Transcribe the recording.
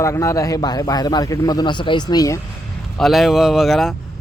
लागणार आहे बाहेर बाहेर मार्केटमधून, असं काहीच नाही आहे. अलाय वगैरे.